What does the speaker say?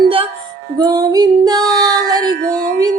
Govinda Hari Govinda.